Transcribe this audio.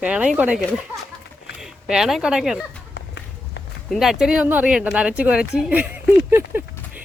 വേണമെങ്കിൽ കൊട കയറ്, വേണമെങ്കിൽ കൊട കയറ്. നിന്റെ അച്ഛനെ ഒന്നും അറിയണ്ട, നനച്ച് കുരച്ച്.